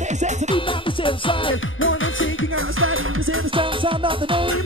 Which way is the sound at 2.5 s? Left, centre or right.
Right.